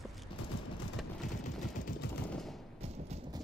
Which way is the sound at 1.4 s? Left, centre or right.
Left.